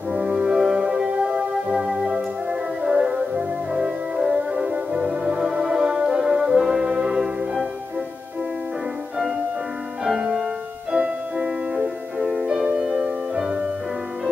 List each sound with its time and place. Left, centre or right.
0.1 s brass instrument: centre
1.8 s organ: centre
2.8 s music: centre
10.0 s music: centre